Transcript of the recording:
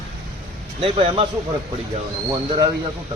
નહીં ભાઈ, એમાં શું ફરક પડી જવાનો? હું અંદર આવી જાઉં, શું?